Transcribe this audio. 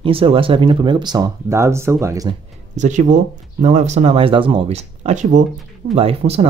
Em celular você vai vir na primeira opção, ó, dados celulares, né? Desativou, não vai funcionar mais dados móveis. Ativou, vai funcionar.